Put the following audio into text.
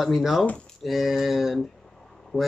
Let me know. And when